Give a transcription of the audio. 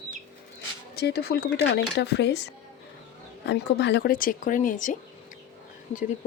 যেহেতু ফুলকপিটা অনেকটা ফ্রেশ, আমি খুব ভালো করে চেক করে নিয়েছি। যদি